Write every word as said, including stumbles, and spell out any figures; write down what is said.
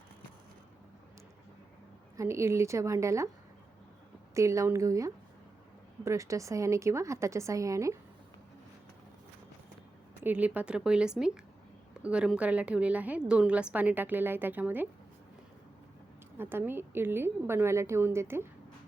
आणि इडलीच्या भांड्याला तेल लावून घेऊया ब्रशच्या सहाय्याने किंवा हाताच्या सहाय्याने. इडली पात्र पहिलेच मी गरम करायला ठेवलेलं आहे. दोन ग्लास पाणी टाकलेलं आहे त्याच्यामध्ये. आता मी इडली बनवायला ठेवून देते.